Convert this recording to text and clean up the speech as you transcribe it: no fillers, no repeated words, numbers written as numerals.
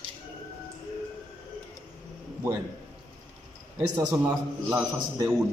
Bueno, estas son las fases de 1.